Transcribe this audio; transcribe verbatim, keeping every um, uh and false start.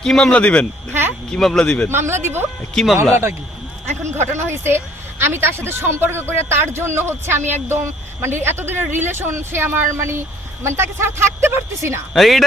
কি মামলা দিবেন? হ্যাঁ, কি মামলা দিবেন? মামলা দিব। কি মামলা? এখন ঘটনা হয়েছে, আমি তার সাথে সম্পর্ক করে তার জন্য হচ্ছে আমি একদম মানে এতদিনের রিলেশন, সে আমার মানে মানে তাকে ছাড়া থাকতে পারতেছি না। আরে এটা।